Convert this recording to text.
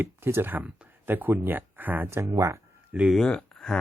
ที่จะทำแต่คุณเนี่ยหาจังหวะหรือหา